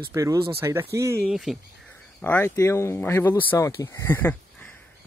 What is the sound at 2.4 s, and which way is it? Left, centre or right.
Speech, left.